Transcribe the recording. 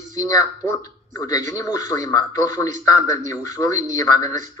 Svinja pod određenim uslovima. To su oni standardni uslovi, nije vanredna situacija.